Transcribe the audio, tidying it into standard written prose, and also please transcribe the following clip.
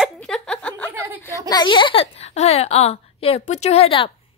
Not yet. Here, oh, here, put your head up.